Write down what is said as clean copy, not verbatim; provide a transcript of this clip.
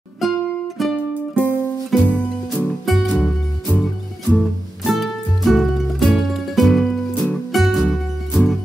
(no speech)